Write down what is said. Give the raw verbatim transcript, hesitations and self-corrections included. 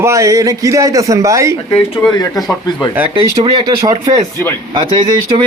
ভাই, এনে কি দেখাইতেছেন ভাই? একটা স্ট্রবেরি, একটা শর্ট পিস ভাই। একটা স্ট্রবেরি, একটা শর্ট ফেস। জি ভাই। আচ্ছা, এই যে স্ট্রবেরি।